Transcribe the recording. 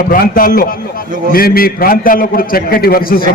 ప్రాంతాల్లో మేము ఈ ప్రాంతాల్లో కూడా చక్కటి వర్ష.